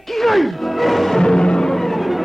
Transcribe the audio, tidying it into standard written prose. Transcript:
Kikai.